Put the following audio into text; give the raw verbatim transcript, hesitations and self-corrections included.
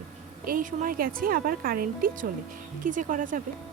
এই সময় গেছি, আবার কারেন্টই চলে, কী যে করা যাবে।